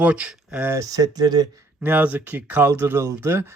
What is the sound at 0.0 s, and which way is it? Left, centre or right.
Speech, centre.